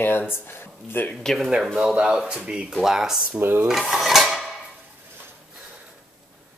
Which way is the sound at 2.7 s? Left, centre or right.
Centre.